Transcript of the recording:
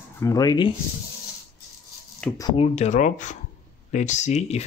I'm ready to pull the rope. Let's see if